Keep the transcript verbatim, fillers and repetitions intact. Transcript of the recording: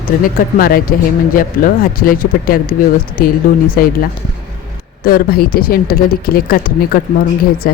कात्रीने कट मारायचे आहे, म्हणजे आपलं हातशिलाईची पट्टी अगदी व्यवस्थित येईल दोन्ही साईडला. तर बाहीच्या सेंटरला देखील एक कात्रीने कट मारून घ्यायचा.